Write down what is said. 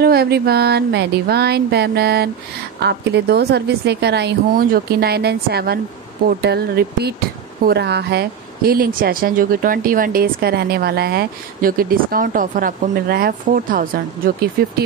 Hello everyone, मैं divine बेमरन आपके लिए दो सर्विस लेकर आई हूँ जो कि 997 पोर्टल रिपीट हो रहा है। हीलिंग सेशन जो कि 21 डेज़ का रहने वाला है, जो कि डिस्काउंट ऑफर आपको मिल रहा है 4000, जो कि 50।